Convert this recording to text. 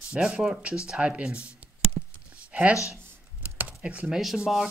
Therefore, just type in hash exclamation mark.